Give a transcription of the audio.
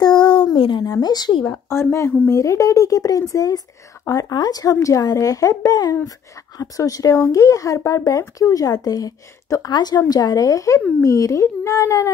तो मेरा नाम है श्रीवा और मैं हूँ मेरे डैडी की प्रिंसेस। और आज हम जा रहे हैं बैंफ। आप सोच रहे होंगे ये हर बार बैंफ क्यों जाते हैं, तो आज हम जा रहे हैं मेरे नाना।